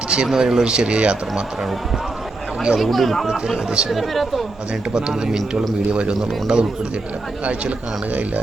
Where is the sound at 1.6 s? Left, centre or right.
Centre.